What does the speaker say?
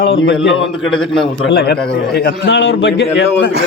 ನೀವೆಲ್ಲೋ ಒಂದು ಕಡೆದಕ್ಕೆ ನಾವು ಉತ್ತರ ಕೊಡಕ್ಕಾಗಲ್ಲ. ಯತ್ನಾಳ್ ಅವ್ರ ಬಗ್ಗೆ. ಎಲ್ಲೋ ಒಂದು.